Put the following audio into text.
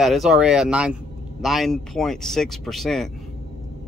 It's already at 9.6%.